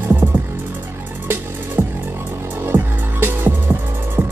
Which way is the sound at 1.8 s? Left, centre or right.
Right.